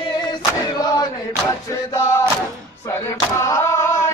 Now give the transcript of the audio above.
सिवा नहीं बचदा।